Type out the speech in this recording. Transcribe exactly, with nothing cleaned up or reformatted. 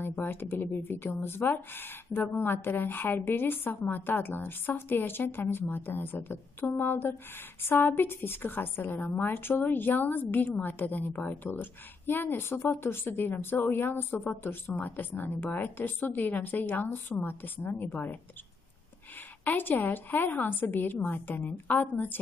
İbarətdir. Belə bir videomuz var və bu maddələrin hər biri saf maddə adlanır. Saf deyərkən təmiz maddə nəzərdə tutulmalıdır. Sabit fiziki xassələrə malik olur, yalnız bir maddədən ibarət olur. Yəni sulfat turşusu deyirəmsə, o yalnız sulfat turşusu maddəsindən ibarətdir. Su deyirəmsə, yalnız su maddəsindən ibarətdir. Əgər hər hansı bir maddənin adını